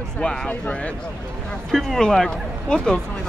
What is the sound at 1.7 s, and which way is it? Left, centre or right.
Speech, centre.